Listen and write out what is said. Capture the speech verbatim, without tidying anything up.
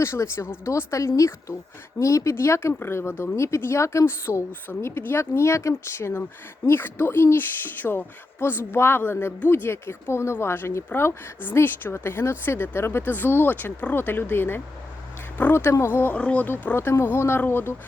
Залишили всього вдосталь. Ніхто, ні під яким приводом, ні під яким соусом, ні під як, ніяким чином, ніхто і ніщо позбавлене будь-яких повноважень і прав знищувати, геноцидити, робити злочин проти людини, проти мого роду, проти мого народу.